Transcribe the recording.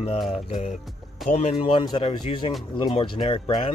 The Coleman ones that I was using, a little more generic brand.